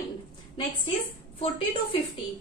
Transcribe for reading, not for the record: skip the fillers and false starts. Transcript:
Next is 40 to 50.